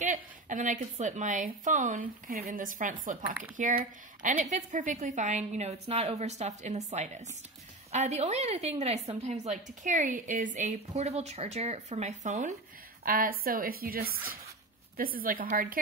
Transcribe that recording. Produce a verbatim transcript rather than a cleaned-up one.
And then I could slip my phone kind of in this front slip pocket here, and it fits perfectly fine. You know, it's not overstuffed in the slightest. Uh, the only other thing that I sometimes like to carry is a portable charger for my phone. Uh, so if you just, this is like a hard carry.